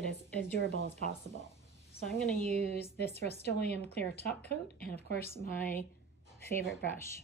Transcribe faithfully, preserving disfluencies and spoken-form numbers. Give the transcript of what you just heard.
As, as durable as possible. So I'm gonna use this Rust-Oleum clear top coat and of course my favorite brush.